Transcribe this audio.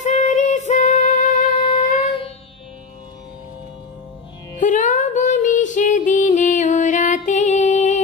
রে সা। রব মিশে দিনে ও রাতে।